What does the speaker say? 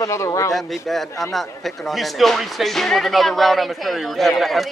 Another round. Would that be bad? I'm not picking on anyone. He's still restaging with another round on the carrier.